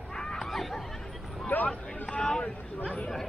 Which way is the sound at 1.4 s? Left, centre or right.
Left.